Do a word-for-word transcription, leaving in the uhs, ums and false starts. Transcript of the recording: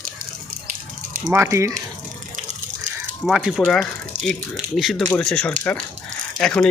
মাটির মাটি পোড়া ইট নিষিদ্ধ করেছে সরকার। এখন।